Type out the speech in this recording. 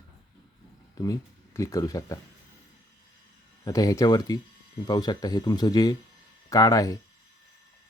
तुम्ही क्लिक करू शकता. आता ह्याच्यावरती तुम्ही पाहू शकता, हे तुमचं जे कार्ड आहे.